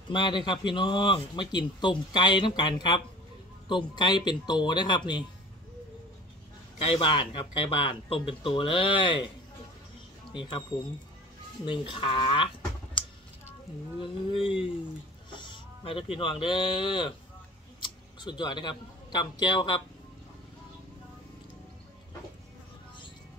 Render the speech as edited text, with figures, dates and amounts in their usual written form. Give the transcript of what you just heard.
มาเลยครับพี่น้องมากินต้มไก่น้ำกันครับ ต้มไก่เป็นโตนะครับนี่ ไก่บ้านครับไก่บ้านต้มเป็นโตเลย นี่ครับผม หนึ่งขา เฮ้ย มาเด้อพี่น้องเด้อ สุดยอดนะครับจำแก้วครับ